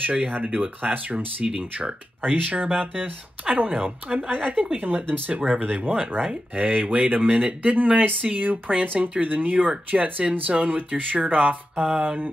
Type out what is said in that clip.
Show you how to do a classroom seating chart. Are you sure about this? I don't know. I think we can let them sit wherever they want, right? Hey, wait a minute. Didn't I see you prancing through the New York Jets end zone with your shirt off?